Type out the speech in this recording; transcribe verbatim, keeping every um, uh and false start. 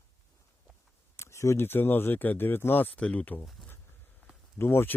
Сьогодні це в нас вже яке дев'ятнадцяте лютого. Думав.